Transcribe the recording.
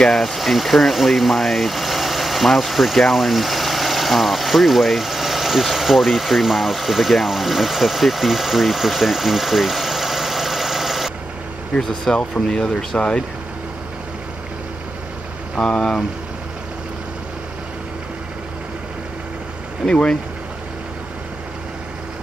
Gas, and currently my miles per gallon freeway is 43 miles to the gallon. That's a 53% increase. Here's a cell from the other side. Anyway,